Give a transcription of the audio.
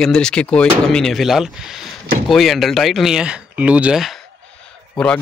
के अंदर इसकी कोई कमी नहीं है फिलहाल, कोई हैंडल टाइट नहीं है, लूज है। और आगे।